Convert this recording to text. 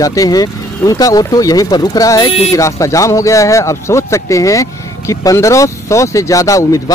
जाते हैं, उनका ऑटो यहीं पर रुक रहा है क्योंकि रास्ता जाम हो गया है। अब सोच सकते हैं कि 1500 से ज़्यादा उम्मीदवार।